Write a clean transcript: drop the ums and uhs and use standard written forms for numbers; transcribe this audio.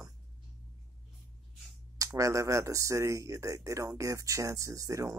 Where I live at the city, they don't give chances. They don't.